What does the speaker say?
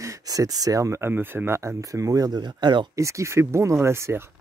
Cette serre, elle me fait mourir de rire. Alors, est-ce qu'il fait bon dans la serre?